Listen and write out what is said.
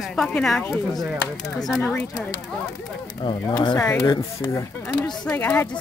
Fucking ashes. Because I'm a retard. Oh no, I'm sorry. I didn't see that. I'm just like, I had to.